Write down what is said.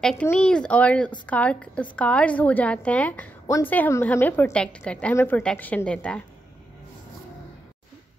Acnes और scars हो जाते हैं उनसे हमें प्रोटेक्ट करता है, हमें प्रोटेक्शन देता है।